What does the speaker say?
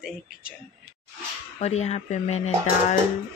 हैं किचन में। और यहाँ पे मैंने दाल।